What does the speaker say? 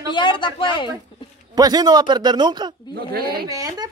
Pierda, pues. Pues sí, no va a perder nunca. No, depende.